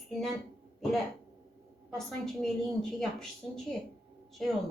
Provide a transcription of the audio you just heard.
Üstündən belə basan kimi eləyin ki, yapışsın ki, şey olmasın.